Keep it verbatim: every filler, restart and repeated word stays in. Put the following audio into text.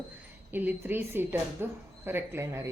ಇಲ್ಲಿ three ಸೀಟರ್ದು recliner.